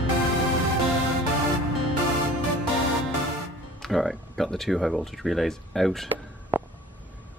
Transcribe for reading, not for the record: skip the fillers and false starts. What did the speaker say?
Alright, got the two high voltage relays out.